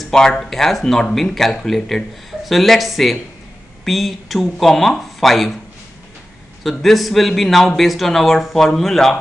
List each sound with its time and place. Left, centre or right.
0.1 s speech: centre
6.6 s speech: centre